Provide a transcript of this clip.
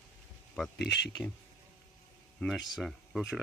Подписчики. Значит, во вчера.